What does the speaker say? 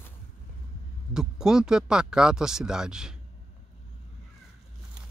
Do quanto é pacato a cidade.